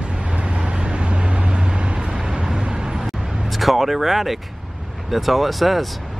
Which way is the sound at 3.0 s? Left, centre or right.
Centre.